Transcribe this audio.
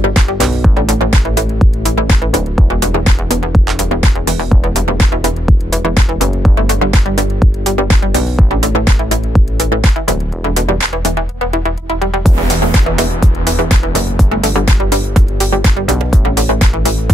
(no speech)